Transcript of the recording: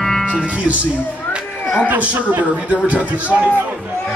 It's in the key of C. Uncle Sugar Bear, if you've never done this song before.